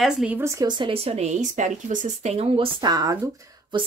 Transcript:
10 livros que eu selecionei, espero que vocês tenham gostado.